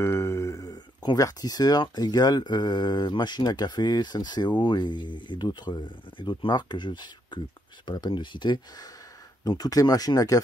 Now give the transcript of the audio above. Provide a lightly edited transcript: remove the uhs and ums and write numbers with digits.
Convertisseur égale machine à café, Senseo et d'autres marques que c'est pas la peine de citer. Donc toutes les machines à café.